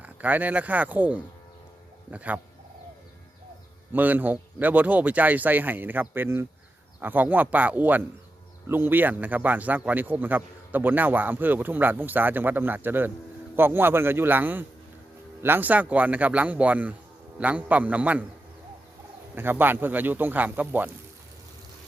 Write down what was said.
ขายในราคาโค้ง นะครับ16,000เดี๋ยวเบอร์โทรไปใจใส่ให้นะครับ เป็น ของว่าป่าอ้วน ลุงเวียนนะครับบ้านสากรนิคมนะครับตำบลหน้าหว่าอำเภอปทุมราชวงศาจังหวัดอำนาจเจริญคอกงัวเพิ่นก็อยู่หลังสากรนะครับหลังบอนหลังปั๊มน้ำมัน นะครับบ้านเพิ่นก็อยู่ตรงข้ามกับบ่อน